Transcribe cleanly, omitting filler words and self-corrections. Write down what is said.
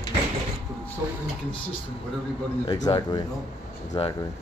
But it's so inconsistent what everybody is doing, you know? Exactly.